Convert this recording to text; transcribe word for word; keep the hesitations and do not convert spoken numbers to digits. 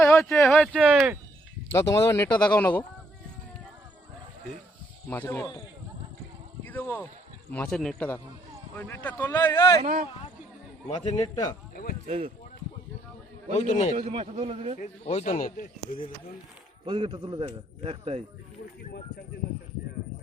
হয়েছে হয়েছে। দাদা, তোমাদের নেটটা দেখাও না গো, মাছের নেটটা। কি দেবো? মাছের নেটটা দেখাও। ওই নেটটা তোলাই। এই মাছের নেটটা ওই তো নেট, ওই তো নেট। ওইদিকেটা তুলে দেখা একটাই।